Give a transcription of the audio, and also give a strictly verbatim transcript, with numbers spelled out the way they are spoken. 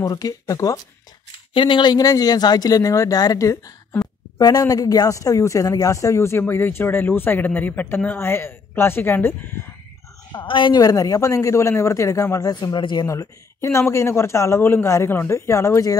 മുറുക്കി വെക്കുക. ഇനി നിങ്ങൾ ഇങ്ങനെയും ചെയ്യാൻ സാധിച്ചില്ലെങ്കിൽ നിങ്ങൾ ഡയറക്റ്റ് വേണമെങ്കിൽ നിങ്ങൾക്ക് gas stove use ചെയ്യുന്നുണ്ട്. Gas stove use ചെയ്യുമ്പോൾ ഇത് ഇച്ചിരി കൂടെ ലൂസായി കിട്ടുന്നതായിരിക്കും, പെട്ടെന്ന് പ്ലാസ്റ്റിക് ആണ്ട് അയഞ്ഞു വരുന്നതായിരിക്കും. അപ്പോൾ നിങ്ങൾക്ക് ഇതുപോലെ നിവർത്തിയെടുക്കാൻ വളരെ സിമ്പിളായിട്ട് ചെയ്യുന്നുള്ളൂ. ഇനി നമുക്ക് ഇതിന് കുറച്ച് അളവുകളും കാര്യങ്ങളുണ്ട്. ഈ അളവ് ചെയ്ത